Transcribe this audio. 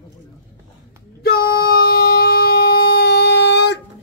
Guard!